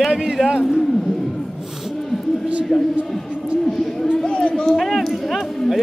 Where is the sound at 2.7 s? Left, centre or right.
Centre.